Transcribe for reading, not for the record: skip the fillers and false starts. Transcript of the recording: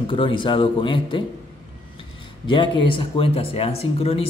Sincronizado con este. Ya que esas cuentas se han sincronizado,